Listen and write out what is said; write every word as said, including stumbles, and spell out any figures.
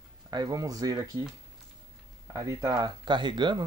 Aí vamos ver aqui. Ali tá carregando.